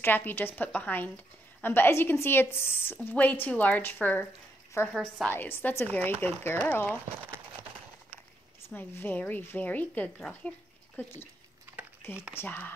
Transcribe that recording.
Strap you just put behind. But as you can see, it's way too large for her size. That's a very good girl. It's my very, very good girl. Here, Cookie. Good job.